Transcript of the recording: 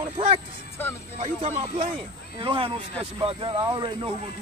To practice. Are you talking about playing? You don't have no discussion about that. I already know who's gonna do.